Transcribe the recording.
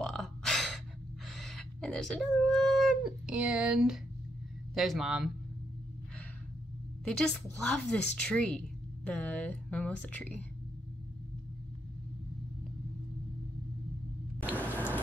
And there's another one, and there's Mom. They just love this tree, the mimosa tree.